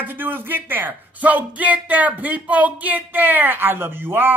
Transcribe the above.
To do is get there. So get there, people. Get there. I love you all.